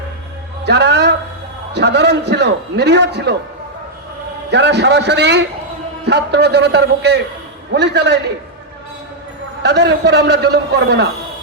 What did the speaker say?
যারা সাধারণ ছিল, নিরীহ ছিল, যারা সরাসরি ছাত্র জনতার বুকে গুলি চালায়নি, তাদের উপর আমরা জুলুম করব না।